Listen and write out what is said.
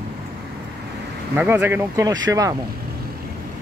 Una cosa che non conoscevamo.